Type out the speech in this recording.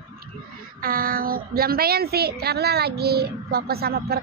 Belum pengen sih, karena lagi fokus sama.